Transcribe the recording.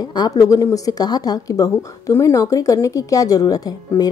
आप लोगों ने मुझसे कहा था कि बहू तुम्हें नौकरी करने की क्या जरूरत है।